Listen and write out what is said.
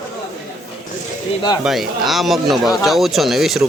ભાઈ, આ મગનો ભાવ 1420 રૂપિયા.